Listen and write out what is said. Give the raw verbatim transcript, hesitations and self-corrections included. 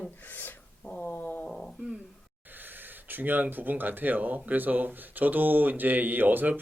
어, 음. 중요한 부분 같아요. 그래서 저도 이제 이 어설픈